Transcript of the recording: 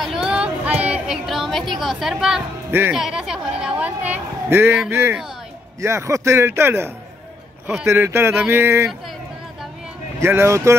Saludos a Electrodoméstico Serpa. Bien. Muchas gracias por el aguante. Bien, bien. Y a Hoster El Tala. Hoster El Tala también. Y a la doctora.